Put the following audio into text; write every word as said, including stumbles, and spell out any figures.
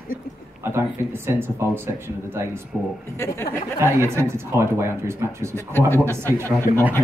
I don't think the centrefold section of the Daily Sport that he attempted to hide away under his mattress was quite what the teacher had in mind.